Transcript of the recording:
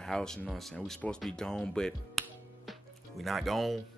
House, you know what I'm saying? We supposed to be gone, but we not gone.